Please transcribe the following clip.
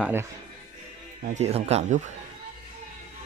Lại được. Anh chị thông cảm giúp.